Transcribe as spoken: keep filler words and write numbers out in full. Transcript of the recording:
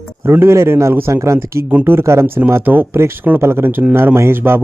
రెండు వేల ఇరవై నాలుగు సంక్రాంతికి గుంటూరు కారం సినిమాతో ప్రేక్షకులను పలకరించనున్నారు మహేష్ బాబు.